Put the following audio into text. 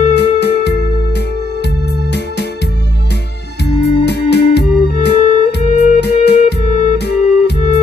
(no speech)